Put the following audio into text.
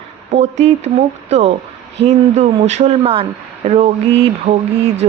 পতিত মুক্ত, হিন্দু মুসলমান, রোগী ভোগী।